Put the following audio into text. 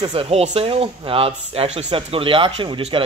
This at wholesale. It's actually set to go to the auction. We just got